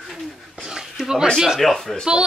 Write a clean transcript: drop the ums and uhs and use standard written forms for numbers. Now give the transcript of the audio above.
But I missed that the office. But